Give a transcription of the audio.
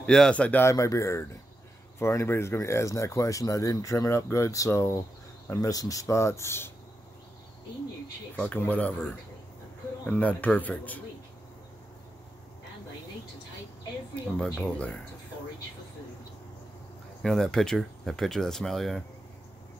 Yes, I dyed my beard. For anybody who's going to be asking that question, I didn't trim it up good, so I missed some spots. Fucking whatever. I'm not perfect. I'm bipolar. You know that picture? That picture, that smiley there?